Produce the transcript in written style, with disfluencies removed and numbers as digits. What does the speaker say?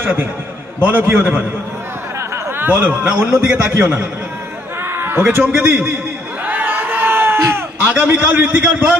সাথে বলো কি হতে পারে, বলো না, অন্যদিকে তাকিও না। ওকে চমকে দি। আগামীকাল ঋতিকার।